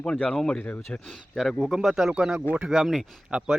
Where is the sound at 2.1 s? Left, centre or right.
Centre.